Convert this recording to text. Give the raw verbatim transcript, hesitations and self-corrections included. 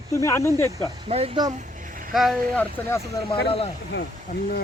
तुम्ही आनंदी आहेत का? मग एकदम. काय अडचणी असं जर मालाला हां. आणि.